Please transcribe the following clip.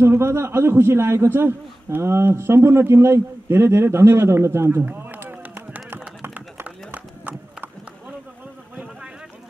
हुनुपर्दा अझ खुसी लागेको छ। सम्पूर्ण टिमलाई धेरै धेरै धन्यवाद भन्न चाहन्छु।